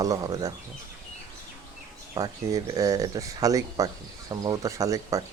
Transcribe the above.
ভালো হবে। দেখো পাখির, এটা শালিক পাখি, সম্ভবত শালিক পাখি।